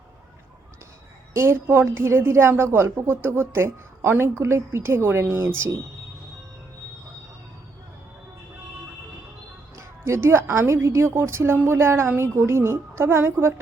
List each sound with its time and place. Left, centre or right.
1.3 s a woman's voice: right
9.7 s a woman's voice: right